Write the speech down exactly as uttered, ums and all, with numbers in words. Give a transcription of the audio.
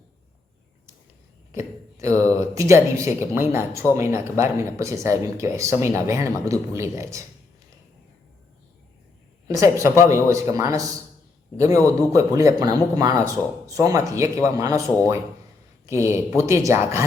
કે ત્રીજા દિવસે કે મહિના, છ મહિના કે બાર મહિના પછી સાહેબ એમ કહેવાય સમયના વહેણમાં બધું ભૂલી જાય છે. અને સાહેબ સ્વભાવ એવો છે કે માણસ ગમે એવો દુઃખ હોય ભૂલી જાય, પણ અમુક માણસો સોમાંથી એક એવા માણસો હોય કે પોતે જે આઘાત.